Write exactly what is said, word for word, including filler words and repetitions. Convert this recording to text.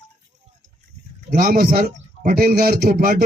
గ్రామ సర్ పటేల్ గారితో పాటు.